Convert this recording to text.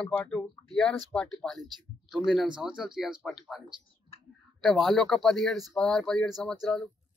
పాటు TRS party పాలించింది. 9.5 సంవత్సరాలు TRS party పాలించింది. అంటే వాళ్ళు ఒక 16, 17 సంవత్సరాలు.